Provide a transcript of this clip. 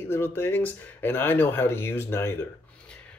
Little things, and I know how to use neither.